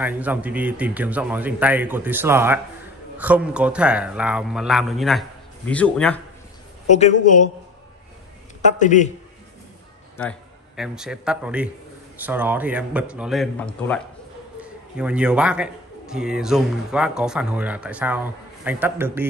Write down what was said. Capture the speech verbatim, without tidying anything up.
Những dòng tivi tìm kiếm giọng nói rảnh tay của tê xê lờ ấy không có thể là mà làm được như này. Ví dụ nhá, ok Google, tắt tivi. Đây, em sẽ tắt nó đi. Sau đó thì em bật nó lên bằng câu lệnh. Nhưng mà nhiều bác ấy thì dùng, các bác có phản hồi là tại sao anh tắt được đi.